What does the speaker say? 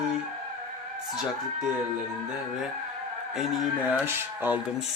Sıcaklık değerlerinde ve en iyi MH aldığımız.